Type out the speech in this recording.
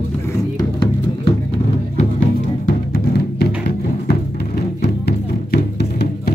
(no speech)